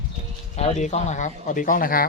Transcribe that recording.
สวัสดีกล้องนะครับสวัสดีกล้องนะครับ